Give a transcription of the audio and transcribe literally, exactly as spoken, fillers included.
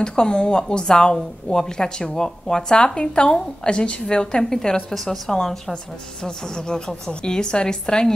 Muito comum usar o, o aplicativo WhatsApp, então a gente vê o tempo inteiro as pessoas falando. E isso era estranho.